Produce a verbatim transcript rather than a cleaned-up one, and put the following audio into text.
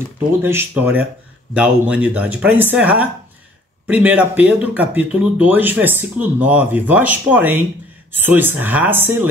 Toda a história da humanidade. Para encerrar, primeira Pedro, capítulo dois, versículo nove. Vós, porém, sois raça eleita,